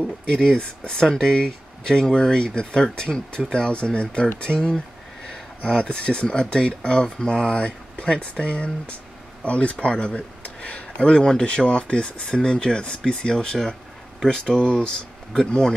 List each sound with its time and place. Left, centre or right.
0.3 s speech: centre